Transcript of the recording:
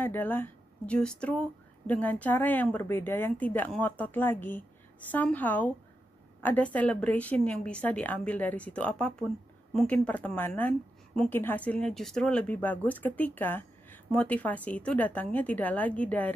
Adalah justru dengan cara yang berbeda, yang tidak ngotot lagi, somehow ada celebration yang bisa diambil dari situ, apapun. Mungkin pertemanan, mungkin hasilnya justru lebih bagus ketika motivasi itu datangnya tidak lagi dari